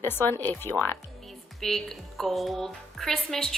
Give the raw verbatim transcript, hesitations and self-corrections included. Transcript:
This one if you want. These big gold Christmas